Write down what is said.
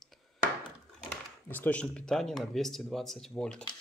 Источник питания на 220 вольт.